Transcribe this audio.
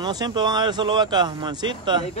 No siempre van a ver solo vacas mansitas.